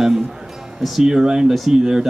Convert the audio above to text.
I see you around, I see you there.